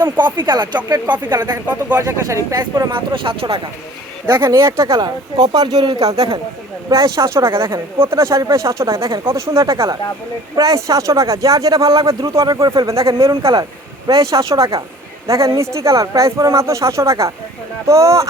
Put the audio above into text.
Coffee colour, chocolate coffee colour, দেখেন কত gorge একটা শাড়ি, প্রাইস পড়ে মাত্র 700 টাকা। দেখেন এই একটা কালার, কপার জরির কাজ, দেখেন প্রাইস 700 টাকা। দেখেন প্রত্যেকটা শাড়ি প্রায় 700 টাকা। দেখেন কত সুন্দর একটা কালার, প্রাইস 700 টাকা। যার যেটা ভালো লাগবে দ্রুত অর্ডার করে ফেলবেন। দেখেন maroon colour, price 700 টাকা। দেখেন মিষ্টি কালার, প্রাইস পড়ে মাত্র 700 টাকা। তো।